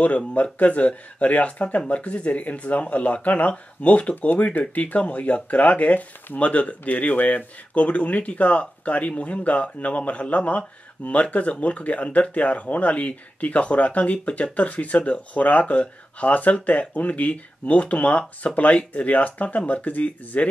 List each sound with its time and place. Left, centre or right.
0.3 s speech: left